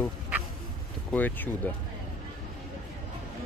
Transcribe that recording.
Такое чудо.